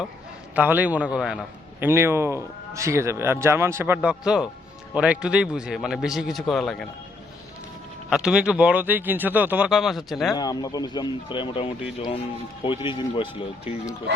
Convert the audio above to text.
তাহলেই মনে করো এনাফ, এমনি ও শিখে যাবে। আর German shepherd dog তো ওরা একটুতেই বুঝে, মানে বেশি কিছু করা লাগে না। আর তুমি একটু বড়তেই কিনছো তো, তোমার কয় মাস হচ্ছে না? না, আমরা তো নিয়েছিলাম প্রায় মোটামুটি যখন 35 দিন বয়স ছিল, 30 দিন।